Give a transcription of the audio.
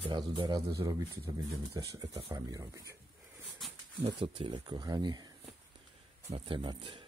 Od razu da radę zrobić, czy to będziemy też etapami robić. No to tyle, kochani, na temat.